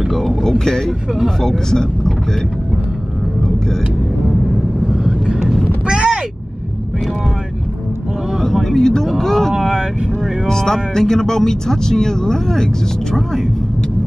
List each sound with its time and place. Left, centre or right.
0.1 s a sound: centre
1.4 s speech: centre
4.8 s vehicle: centre
5.9 s artillery fire: right
8.6 s a sound: centre
9.5 s vehicle: centre
10.4 s speech: centre